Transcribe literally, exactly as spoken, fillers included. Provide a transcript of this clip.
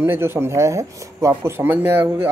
हमने जो समझाया है वो आपको समझ में आया होगा।